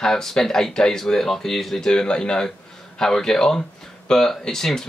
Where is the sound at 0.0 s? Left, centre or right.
Centre.